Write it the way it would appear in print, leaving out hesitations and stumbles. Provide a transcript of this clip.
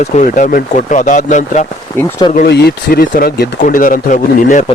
Retirement ಕೊಟ್ಟರು. ಅದಾದ ನಂತರ ಯಂಗ್ಸ್ಟರ್ಗಳು ಈ ಸೀರೀಸ್ ಅನ್ನ ಗೆದ್ದುಕೊಂಡಿದ್ದಾರೆ ಅಂತ ಹೇಳ್ಬೋದು. ನಿನ್ನೆ.